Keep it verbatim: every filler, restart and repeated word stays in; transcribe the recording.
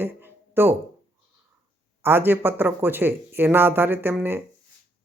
તો આ જે પત્રકો છે એના આધારે તેમને.